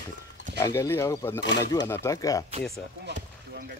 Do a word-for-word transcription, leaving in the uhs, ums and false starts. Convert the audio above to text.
Angalia hapa, unajua nataka Yes, sir.